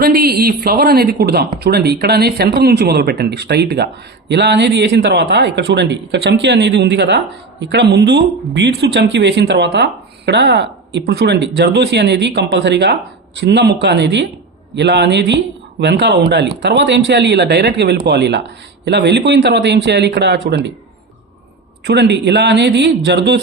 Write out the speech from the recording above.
చూడండి, ఈ ఫ్లవర్ అనేది కుడదాం. చూడండి, ఇక్కడ అనేది సెంటర్ నుంచి మొదలు పెట్టండి స్ట్రైట్గా. ఇలా అనేది వేసిన తర్వాత ఇక్కడ చూడండి, ఇక్కడ చమ్కీ అనేది ఉంది కదా, ఇక్కడ ముందు బీడ్స్ చమ్కీ వేసిన తర్వాత ఇక్కడ ఇప్పుడు చూడండి జర్దోసి అనేది కంపల్సరీగా చిన్న ముక్క అనేది ఇలా అనేది వెనకాల ఉండాలి. తర్వాత ఏం చేయాలి, ఇలా డైరెక్ట్గా వెళ్ళిపోవాలి. ఇలా వెళ్ళిపోయిన తర్వాత ఏం చేయాలి, ఇక్కడ చూడండి ఇలా అనేది జర్దోసి.